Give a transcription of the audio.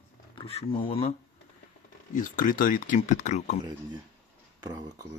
Прошумована і вкрита рідким підкрилком. Переднє праве колесо.